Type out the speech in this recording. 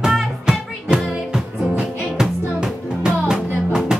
Every night, so we ain't gonna stumble, fall, never.